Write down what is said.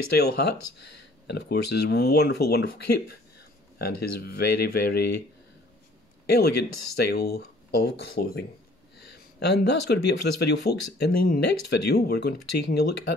Style hat, and of course his wonderful, wonderful cape, and his very, very elegant style of clothing. And that's going to be it for this video, folks. In the next video, we're going to be taking a look at